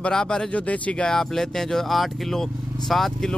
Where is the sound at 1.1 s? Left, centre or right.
Centre.